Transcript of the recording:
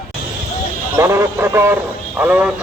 মনোমুগ্ধকর আলোড়ন।